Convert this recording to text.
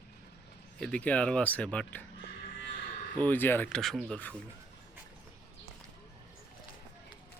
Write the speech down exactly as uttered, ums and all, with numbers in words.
এদিকে আরও আছে, বাট ওই যে আরেকটা সুন্দর ফুল।